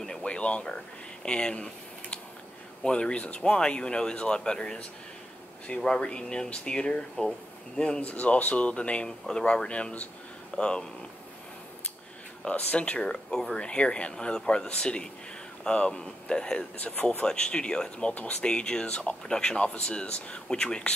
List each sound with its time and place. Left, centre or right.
0.0 s a sound: centre
2.8 s speech: centre
5.8 s speech: centre
8.0 s speech: left
12.4 s speech: left
16.7 s speech: left